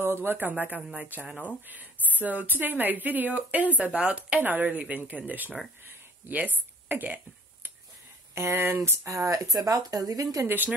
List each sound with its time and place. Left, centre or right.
0.0 s speech: right
5.9 s a sound: right
8.4 s speech: right
8.8 s speech: right
10.4 s speech: right